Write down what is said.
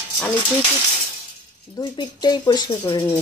আমি দুই পিঠটাই পরিষ্কার করে নিয়েছি।